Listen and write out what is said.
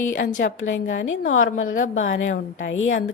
అని చెప్పలేం కానీ నార్మల్గా బాగానే ఉంటాయి.